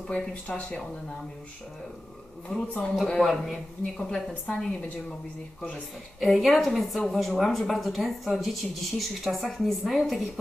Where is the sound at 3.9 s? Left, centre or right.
Centre.